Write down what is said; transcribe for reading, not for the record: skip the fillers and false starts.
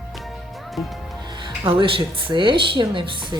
Але ж і це ще не все.